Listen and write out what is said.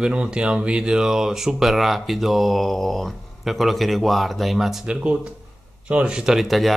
Benvenuti a un video super rapido per quello che riguarda i mazzi del GUT. Sono riuscito a ritagliare.